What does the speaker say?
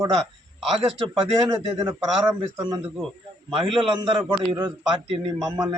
కూడా ఆగస్టు 15వ తేదీన ప్రారంభిస్తున్నందుకు మహిళలందరూ కూడా ఈరోజు పార్టీని మమ్మల్ని.